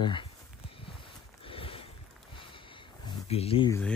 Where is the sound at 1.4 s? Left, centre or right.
Centre.